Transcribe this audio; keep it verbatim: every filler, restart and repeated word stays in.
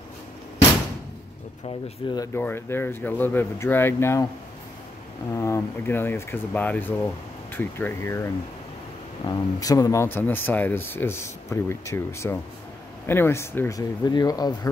Little progress video of that door right there. It's got a little bit of a drag now. Um, again, I think it's 'cause the body's a little tweaked right here, and um, some of the mounts on this side is, is pretty weak too. So anyways, there's a video of her.